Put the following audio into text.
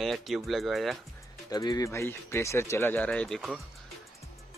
नया ट्यूब लगवाया तभी भी भाई प्रेशर चला जा रहा है देखो।